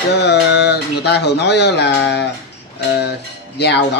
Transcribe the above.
Chứ người ta thường nói là giàu.